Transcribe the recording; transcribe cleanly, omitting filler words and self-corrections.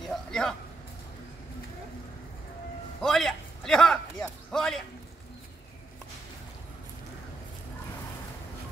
عليها عليها عليها عليها.